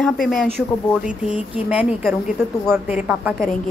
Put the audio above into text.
यहाँ पे मैं अंशु को बोल रही थी कि मैं नहीं करूँगी तो तू और तेरे पापा करेंगे।